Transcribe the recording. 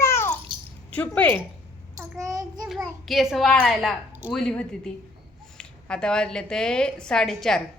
चुप आहे. केस वाळायला ओली होती ती. आता वाजले ते 4:30.